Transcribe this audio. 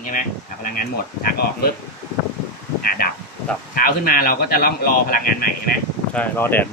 ใช่ไหมอ่ะพลังงานหมดชักออกปุ๊บ ดับ ดับ เช้าขึ้นมาเราก็จะลองรอพลังงานใหม่ใช่ไหม ใช่รอแดด